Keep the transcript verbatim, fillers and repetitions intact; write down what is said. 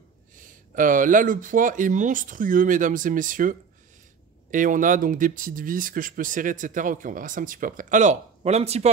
Euh, là, le poids est monstrueux, mesdames et messieurs. Et on a donc des petites vis que je peux serrer, et cetera. Ok, on verra ça un petit peu après. Alors, voilà un petit peu.